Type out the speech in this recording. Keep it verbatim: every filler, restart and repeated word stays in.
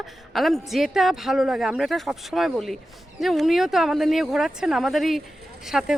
আলাম যেটা ভালো লাগে, আমরা এটা সবসময় বলি যে উনিও তো আমাদের নিয়ে ঘোরাচ্ছেন, আমাদেরই সাথে।